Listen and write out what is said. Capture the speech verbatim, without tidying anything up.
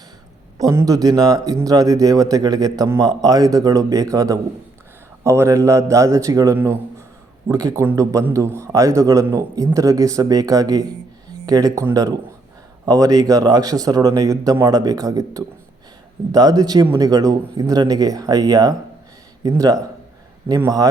ಒಂದು ದಿನ ಇಂದ್ರಾದಿ ದೇವತೆಗಳಿಗೆ ತಮ್ಮ ಆಯುಧಗಳು ಬೇಕಾದವು. ಅವರೆಲ್ಲ ದಧೀಚಿಗಳನ್ನು ಹುಡುಕಿಕೊಂಡು ಬಂದು ಆಯುಧಗಳನ್ನು ಹಿಂತಿರುಗಿಸಬೇಕಾಗಿ ಕೇಳಿಕೊಂಡರು. ಅವರೀಗ ರಾಕ್ಷಸರೊಡನೆ ಯುದ್ಧ ಮಾಡಬೇಕಾಗಿತ್ತು. ದಧೀಚಿ ಮುನಿಗಳು ಇಂದ್ರನಿಗೆ, ಅಯ್ಯಾ ಇಂದ್ರ, ನಿಮ್ಮ.